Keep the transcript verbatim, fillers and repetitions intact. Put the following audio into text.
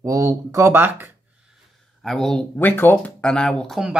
We'll go back. I will wick up and I will come back.